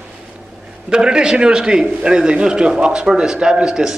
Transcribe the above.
The British University, that is the University of Oxford, established a